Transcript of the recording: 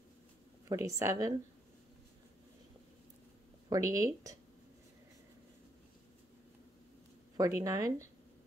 47, 48, 49,